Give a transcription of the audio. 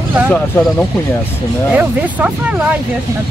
A senhora não conhece, né? Eu vi só falar e vi aqui na